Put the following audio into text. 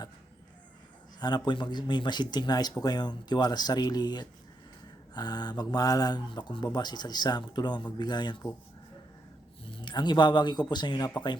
Sana po may masidting nais po kayong tiwala sa sarili at magmahalan, makumbaba sa isa't isa, magtulungan, magbigayan po. Ang ibabahagi ko po sa inyo, napaka